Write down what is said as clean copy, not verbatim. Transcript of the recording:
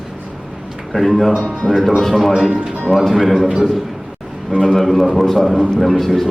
കഴിഞ്ഞ 18 വർഷമായി മാധ്യമരംഗത്ത് നിങ്ങൾ നൽകുന്ന പ്രോത്സാഹനം പ്രേം നസീർ.